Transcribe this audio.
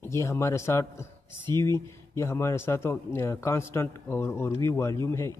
ये हमारे साथ CV, ये हमारे साथ कांस्टेंट और V volume है।